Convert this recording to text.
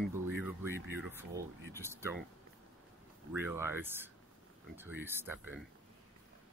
Unbelievably beautiful. You just don't realize until you step in.